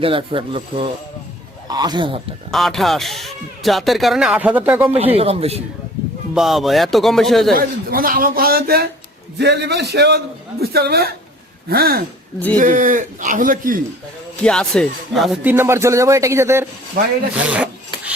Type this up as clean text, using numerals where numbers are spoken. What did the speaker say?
এটা রাখবো 1,28,000 টাকা। 28। জাতের কারণে 8,000 টাকা কম বেশি। কম বেশি। বাবা, এত কম বেশি হয়ে যায়। ভাই, মানে আমার কথা যাতে যে নেবে সেও বুঝতে পারবে, হ্যাঁ, যে আসলে কি কি আছে। আচ্ছা, 3 নাম্বার চলে যাবো। এটা কি জাতের? ভাই, এটা।